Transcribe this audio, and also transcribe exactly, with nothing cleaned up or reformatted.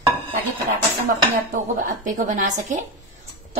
ताकि फटाफट से हम अपने अप्पे को अप्पे को बना सके। तो।